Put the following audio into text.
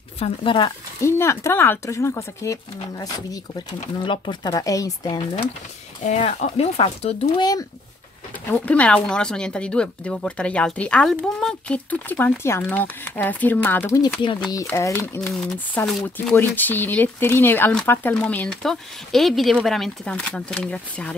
Guarda, tra l'altro c'è una cosa che adesso vi dico perché non l'ho portata, è in stand. Abbiamo fatto due, prima era uno, ora sono diventati due, devo portare gli altri album che tutti quanti hanno firmato, quindi è pieno di saluti, cuoricini, letterine fatte al momento, e vi devo veramente tanto tanto ringraziare.